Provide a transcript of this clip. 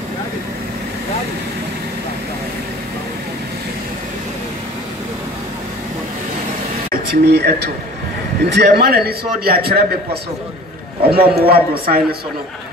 Ɛtumi ɛto nti ɛma n'ani so de akyerɛ bepɔ so, ɔmo a ɔmo wɔ aborosan no so no.